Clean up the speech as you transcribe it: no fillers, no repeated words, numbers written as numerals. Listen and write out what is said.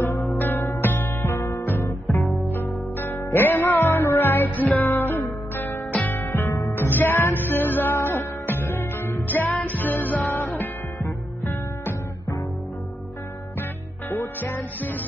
Hang on right now. Chances are, chances are, oh, chances.